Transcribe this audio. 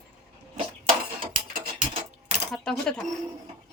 ভাতটা হতে থাক।